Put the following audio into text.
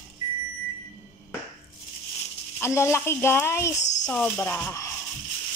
Ang lalaki guys, sobra.